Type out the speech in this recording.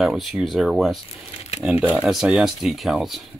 That was Hughes Airwest and SAS decals.